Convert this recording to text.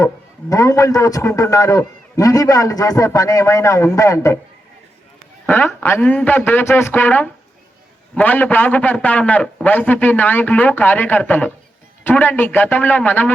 భూములు దోచుకుంటున్నారు. ఇది వాళ్ళు చేసే పని ఏమైనా ఉందా అంటే అంతా దోచేసుకోవడం, వాళ్ళు బాగుపడతా ఉన్నారు వైసీపీ నాయకులు, కార్యకర్తలు. చూడండి, గతంలో మనము.